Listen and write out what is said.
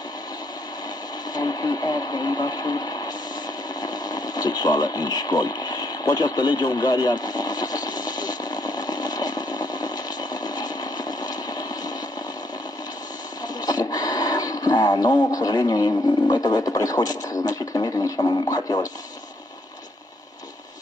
Sexuală în școli. Cu această lege, Ungaria Но, к сожалению, это происходит значительно медленнее, чем хотелось.